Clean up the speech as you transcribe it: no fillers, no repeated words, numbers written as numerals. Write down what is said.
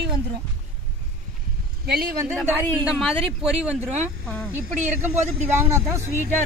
வந்துடும். வெளியே வந்து இந்த மாதிரி பொரி வந்துடும். இப்படி இருக்கும்போது இப்படி வாங்கினா தான் ஸ்வீட்டாக.